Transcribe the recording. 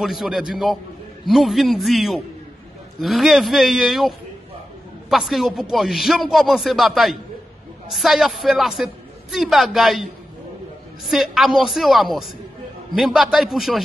Révolutionnaire du Nord, nou vin di yo, reveye yo, paske yo poko janm kòmanse batay. Sa y ap fè la se ti bagay, se amòse yo amòse. Men batay pou chanje.